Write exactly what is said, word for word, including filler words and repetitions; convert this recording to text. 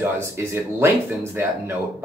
Does is it lengthens that note.